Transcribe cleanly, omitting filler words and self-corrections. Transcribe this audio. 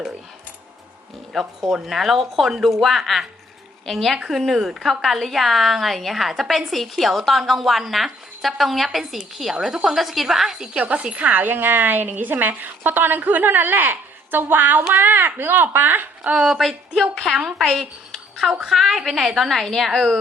นี่เราคนนะเราคนดูว่าอะ อย่างเงี้ยคือหนืดเข้ากันหรือยังอะไรอย่างเงี้ยค่ะ จะเป็นสีเขียวตอนกลางวันนะ จะตรงเนี้ยเป็นสีเขียวแล้วทุกคนก็จะคิดว่าอ่ะสีเขียวกับสีขาวยังไงอย่างงี้ใช่ไหมพอตอนกลางคืนเท่านั้นแหละ จะว้าวมากนึกออกปะเออไปเที่ยวแคมป์ไปเข้าค่ายไปไหนตอนไหนเนี่ยเออ